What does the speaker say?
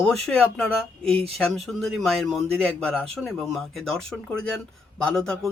অবশ্যই আপনারা এই শ্যামসুন্দরী মায়ের মন্দিরে একবার আসুন এবং মাকে দর্শন করে যান। ভালো থাকুন।